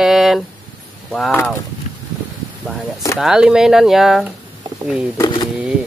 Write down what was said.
Wow, banyak sekali mainannya. Widih.